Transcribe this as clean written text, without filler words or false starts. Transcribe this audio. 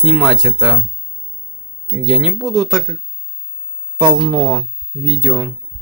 Снимать это я не буду, так как полно видео.